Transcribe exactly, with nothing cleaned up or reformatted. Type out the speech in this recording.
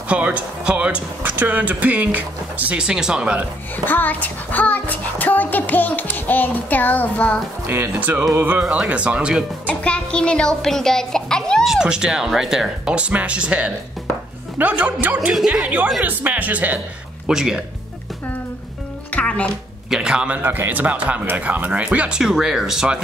Heart, heart, turn to pink. Sing, sing a song about it. Heart, heart, turn to pink, and it's over. And it's over. I like that song. It was good. I'm cracking it open, guys. Just push down right there. Don't smash his head. No, don't, don't do that. You are gonna smash his head. What'd you get? Um, common. You get a common? Okay, it's about time we got a common, right? We got two rares, so I think.